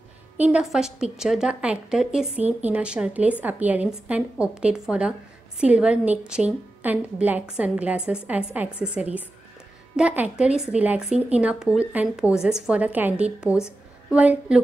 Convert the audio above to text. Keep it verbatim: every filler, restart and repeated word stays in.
In the first picture, the actor is seen in a shirtless appearance and opted for a silver neck chain and black sunglasses as accessories. The actor is relaxing in a pool and poses for a candid pose while looking.